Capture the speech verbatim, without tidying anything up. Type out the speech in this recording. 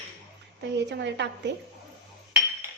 तर हे याच्यामध्ये टाकते.